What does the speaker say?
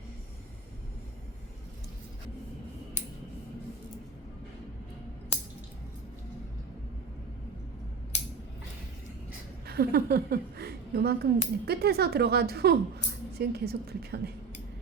요만큼 끝에서 들어가도 지금 계속 불편해.